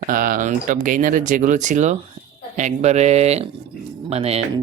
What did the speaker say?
Top গেইনারের যেগুলো ছিল একবারে মানে।